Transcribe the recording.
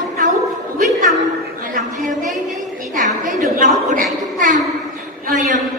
Phấn đấu, quyết tâm làm theo cái chỉ đạo, cái đường lối của đảng chúng ta. Rồi.